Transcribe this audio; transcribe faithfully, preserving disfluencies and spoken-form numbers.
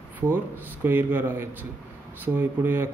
Four స్క్వేర్గా రాయొచ్చు. So ఇప్పుడు.